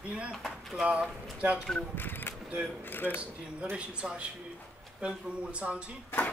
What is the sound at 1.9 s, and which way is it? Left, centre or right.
Speech, left.